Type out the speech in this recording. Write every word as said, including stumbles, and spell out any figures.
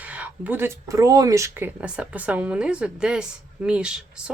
Будуть проміжки по самому низу, десь між.